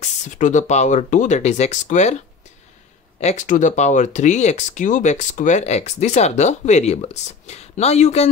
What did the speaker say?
X to the power 2, that is x square, x to the power 3, x cube, x square, x. These are the variables. Now you can